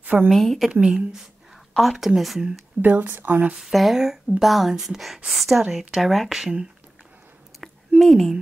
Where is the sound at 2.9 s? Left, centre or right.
Right.